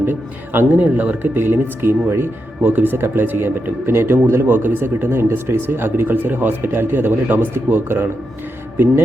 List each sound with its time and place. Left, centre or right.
0.0 s speech: right